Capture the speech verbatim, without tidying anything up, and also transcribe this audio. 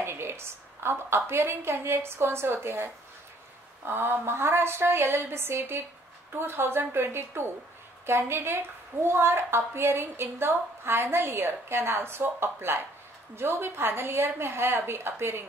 Candidates. अब appearing candidates कौन से होते हैं? Maharashtra L L B C E T two thousand twenty two candidate who are appearing in the final year can also apply. जो भी final year में है अभी अपियरिंग।